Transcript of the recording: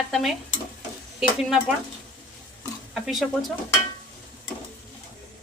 તમે ટિફિનમાં પણ આપી શકો છો.